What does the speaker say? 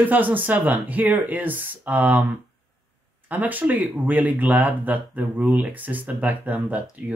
2007, here is, I'm actually really glad that the rule existed back then that you